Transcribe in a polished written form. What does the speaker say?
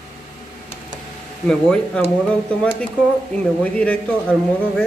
Me voy a modo automático y me voy directo al modo B.